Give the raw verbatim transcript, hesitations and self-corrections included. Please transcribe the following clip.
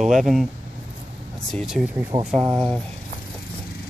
eleven. Let's see, two, three, four, five.